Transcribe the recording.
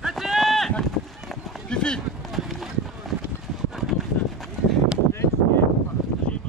Fifi.